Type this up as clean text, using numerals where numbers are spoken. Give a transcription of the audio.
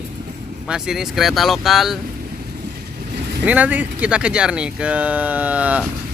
Masinis kereta lokal. Ini nanti kita kejar nih ke.